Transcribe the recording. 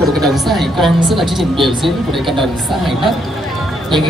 Của đội cộng đồng xã Hải Quang sẽ là chương trình biểu diễn của đội cộng đồng xã Hải Bắc.